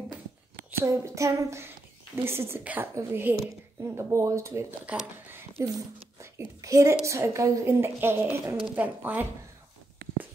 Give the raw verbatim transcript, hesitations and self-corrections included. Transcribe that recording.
So pretend this is the cat over here, and the ball is with the cat. You, you hit it so it goes in the air, and then I.